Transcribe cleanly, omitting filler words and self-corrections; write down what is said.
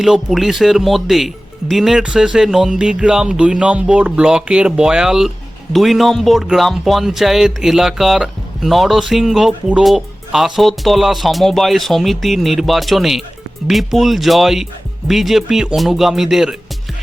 পুলিশের মধ্যে দিনের শেষে নন্দীগ্রাম ২ নম্বর ব্লকের বয়াল ২ নম্বর গ্রাম পঞ্চায়েত এলাকার নরসিংহপুর আসরতলা সমবায় সমিতির নির্বাচনে বিপুল জয় বিজেপি অনুগামীদের।